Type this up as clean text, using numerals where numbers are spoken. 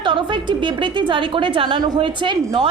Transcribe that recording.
তরফে একটি বিবৃতি জারি করে জানানো হয়েছে, 9